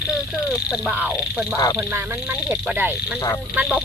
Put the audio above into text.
คือเพิ่นบ่เอาเพิ่นบ่เอาเพิ่นมามันเฮ็ดบ่ได้มัน ครับ มันบ่